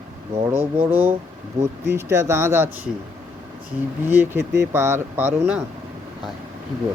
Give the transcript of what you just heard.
বড় বড় 32টা দাঁত আছে, চিবিয়ে খেতে পারো না। কি বল।